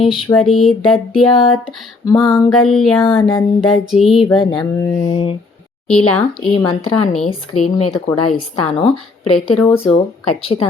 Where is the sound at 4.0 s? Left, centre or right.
Centre.